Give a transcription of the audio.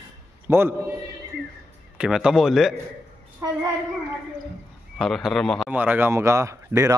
बोल, कि मैं तो बोले। हर हर महादेव। हर हर महा। हमारा गांव का डेरा।